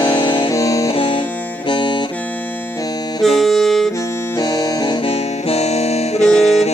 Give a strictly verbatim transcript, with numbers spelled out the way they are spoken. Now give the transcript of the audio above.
(no speech)